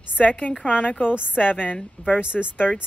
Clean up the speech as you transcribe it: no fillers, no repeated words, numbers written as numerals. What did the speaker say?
2 Chronicles 7, verses 13.